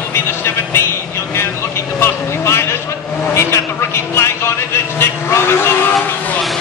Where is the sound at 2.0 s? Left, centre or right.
Left.